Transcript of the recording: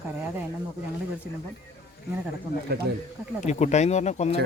കരയാതെ എന്നെ നോക്കി ഞങ്ങൾ കയറി ചെല്ലുമ്പം ഇങ്ങനെ കിടക്കുന്നു. ഈ കുട്ടായി എന്ന് പറഞ്ഞാൽ കൊന്ന.